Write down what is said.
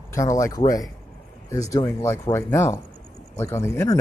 Kind of like Ray is doing like right now, like on the internet.